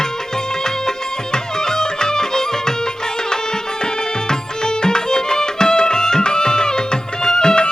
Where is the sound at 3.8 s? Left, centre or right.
Left.